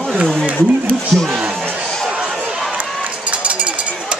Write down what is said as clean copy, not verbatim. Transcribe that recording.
Carter will move the chains.